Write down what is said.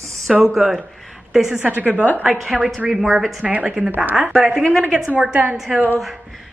So good. This is such a good book. I can't wait to read more of it tonight, like in the bath. But I think I'm gonna get some work done until